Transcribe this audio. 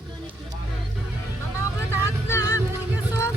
মামা, ওগুলোতে হাত না, এদিকে এসো।